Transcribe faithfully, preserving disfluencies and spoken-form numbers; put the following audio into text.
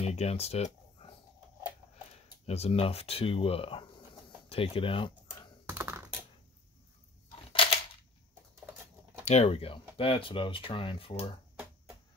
Against it is enough to uh, take it out. There we go. That's what I was trying for.